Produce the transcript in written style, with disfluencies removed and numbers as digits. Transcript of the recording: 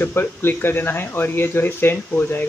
ऊपर क्लिक कर देना है और ये जो है सेंड हो जाएगा।